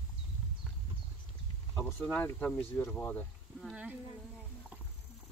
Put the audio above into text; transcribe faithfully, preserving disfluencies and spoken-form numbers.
A boste našli tam izvir vode? Ne. Ne.